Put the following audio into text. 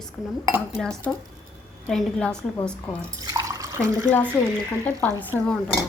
తీసుకున్నాము. ఆ గ్లాస్తో 2 గ్లాసులు పోసుకోవాలి. 2 గ్లాసులు ఎందుకంటే పలసగా ఉంటుంది.